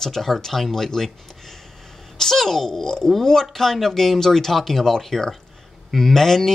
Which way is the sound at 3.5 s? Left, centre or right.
Centre.